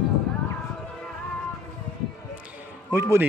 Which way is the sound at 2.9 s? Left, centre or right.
Right.